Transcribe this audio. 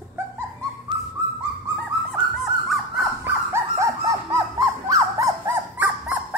(no speech)